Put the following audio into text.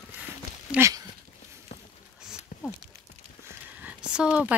So, bye.